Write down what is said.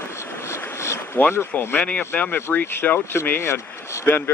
Wonderful. Many of them have reached out to me and been